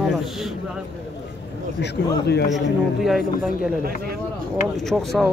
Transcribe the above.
3 gün oldu yayladan. 3 gün oldu yaylımdan geleli. Oldu, çok sağ ol.